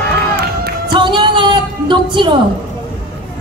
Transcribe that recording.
정영학 녹취록.